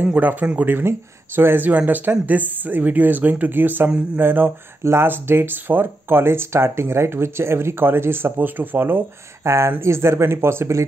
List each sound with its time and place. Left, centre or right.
0.0 s speech: right